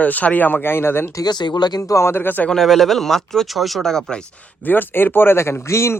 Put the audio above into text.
শাড়ি আমাকে আইনা দেন, ঠিক আছে? এগুলো কিন্তু আমাদের কাছে এখন অ্যাভেলেবেল, মাত্র 600 টাকা প্রাইস ভিউয়ার্স। এরপরে দেখেন গ্রিন।